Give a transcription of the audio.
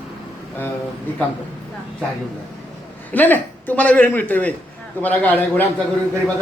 मी काम करतो, चहा घेऊन जा. नाही नाही, तुम्हाला वेळ मिळतोय वेळ. तुम्हाला गाड्या घोड्या, आमच्या गरीबाचा.